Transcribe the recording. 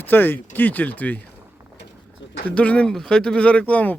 Цей кітель твій. Ти должен, хай тобі за рекламу.